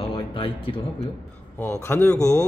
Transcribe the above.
나 있기도 하고요. 가늘고.